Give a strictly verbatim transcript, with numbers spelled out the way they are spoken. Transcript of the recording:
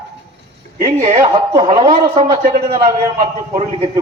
ಹಿಂಗೆ ಹತ್ತು ಹಲವಾರು ಸಮಸ್ಯೆಗಳಿಂದ ನಾವು ಏನ್ ಮಾಡ್ತೀವಿ, ಕೊರಲಿಕ್ಕೆ.